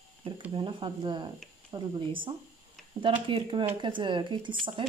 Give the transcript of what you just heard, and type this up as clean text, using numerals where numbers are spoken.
يركب هنا في هاد البليصه. هذا راه كيركب كيتلصق.